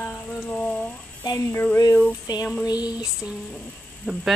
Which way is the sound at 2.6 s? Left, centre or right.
Left.